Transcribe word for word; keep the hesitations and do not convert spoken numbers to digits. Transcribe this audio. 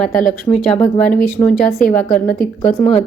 माता लक्ष्मीच्या, भगवान विष्णूंच्या सेवा करणं तितकंच महत्त्वाचं.